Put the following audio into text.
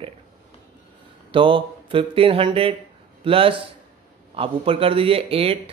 तो 1500 प्लस आप ऊपर कर दीजिए 8।